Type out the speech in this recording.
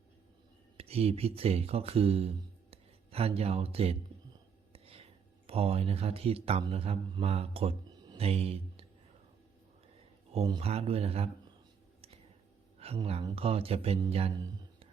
ที่พิเศษก็คือ ท่านจะเอาเศษ พลอยนะครับที่ตำนะครับ มากดใน องค์พระด้วยนะครับ ข้างหลังก็จะเป็นยัน